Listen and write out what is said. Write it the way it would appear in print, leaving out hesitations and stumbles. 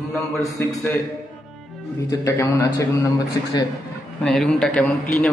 Room number 6-এ ভিতরটা কেমন আছে, রুম নাম্বার 6-এ মানে রুমটা কেমন ক্লিন।